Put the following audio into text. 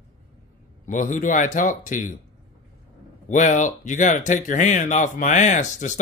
Well, who do I talk to? Well, you got to take your hand off of my ass to start.